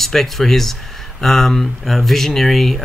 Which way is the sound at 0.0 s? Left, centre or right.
Centre.